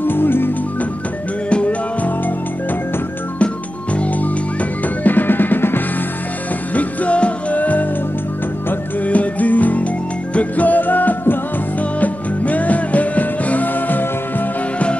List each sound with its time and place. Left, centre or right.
0.0 s music: left
1.5 s music: left
3.9 s music: left
6.7 s music: left
9.0 s music: left